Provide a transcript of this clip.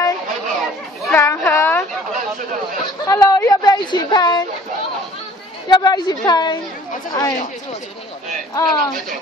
反核，Hello，要不要一起拍？要不要一起拍？哎，啊。